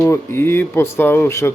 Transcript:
І поставив ще.